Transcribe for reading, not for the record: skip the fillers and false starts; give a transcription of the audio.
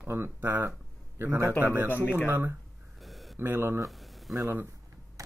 On tää, joka näyttää Mä katoin meidän tota, suunnan. Meillä on.